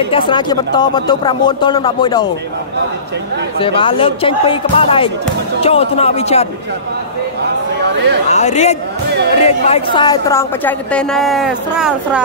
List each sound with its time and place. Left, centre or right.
0.1 s speech: centre
3.5 s speech: centre
8.3 s a woman's voice: left; by 12.2 s centre